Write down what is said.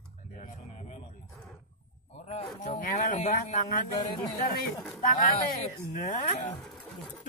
Ora. Aja ngewel, Mbah, tangane diteri, tangane. Nah.